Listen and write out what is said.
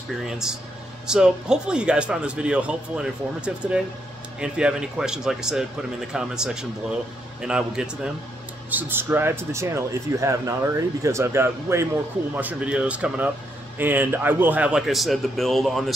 Experience. So hopefully you guys found this video helpful and informative today. And if you have any questions, like I said, put them in the comment section below and I will get to them. Subscribe to the channel if you have not already, because I've got way more cool mushroom videos coming up. And I will have, like I said, the build on this.